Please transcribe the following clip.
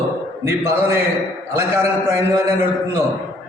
నీ పదవిని అలంకారంగానే నడుపుతున్నావు.